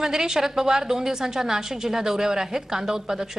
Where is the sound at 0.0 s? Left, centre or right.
Centre.